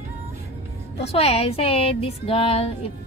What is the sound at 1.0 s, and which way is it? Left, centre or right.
Speech, left.